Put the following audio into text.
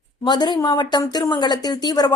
மதுரை மாவட்டம் திருமங்கலத்தில் தீவிரவாத.